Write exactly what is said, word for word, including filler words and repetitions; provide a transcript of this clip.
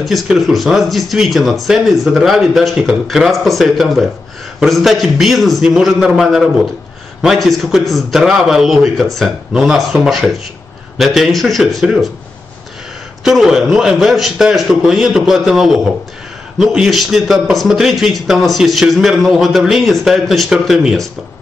Энергетические ресурсы. У нас действительно цены задрали дальше никак, как раз по совету эм вэ эф. В результате бизнес не может нормально работать. Понимаете, есть какая-то здравая логика цен, но у нас сумасшедшая. Это я не шучу, это серьезно. Второе. Ну, эм вэ эф считает, что уклонение от уплаты налогов. Ну, если там посмотреть, видите, там у нас есть чрезмерное налоговое давление, ставят на четвертое место.